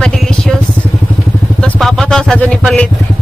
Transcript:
Delicious. Tapos papa to sa ni palit.